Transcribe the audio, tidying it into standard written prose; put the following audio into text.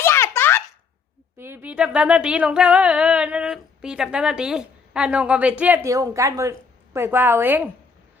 อย่าตด พี่ทำตามหน้าที่น้องสาว เออ นั่น พี่ทำตามหน้าที่ น้องก็ไปเสียที่องค์การไปกว่าเอาเอง